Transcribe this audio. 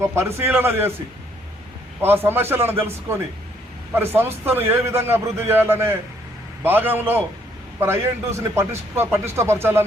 పరిశీలన చేసి ఆ సమస్యలను తెలుసుకొని మరి సంస్థను ఏ విధంగా అభివృద్ధి చేయాలనే భాగంలో మరి ఐఎన్టీయూసీని పటిష్టపరచాలని.